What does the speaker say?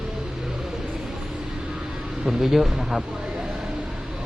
คนก็เยอะนะครับ